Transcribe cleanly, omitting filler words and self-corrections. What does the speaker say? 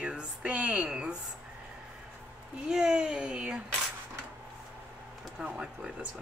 Things. Yay! I don't like the way this one